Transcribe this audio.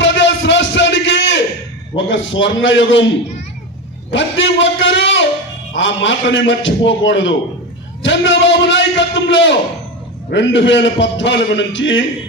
ఆంధ్రప్రదేశ్ రాష్ట్రానికి ఒక స్వర్ణయుగం. ప్రతి ఒక్కరూ ఆ మాటని మర్చిపోకూడదు. చంద్రబాబు నాయకత్వంలో 2014 నుంచి